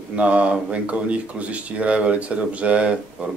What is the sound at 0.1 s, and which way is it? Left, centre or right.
Speech, right.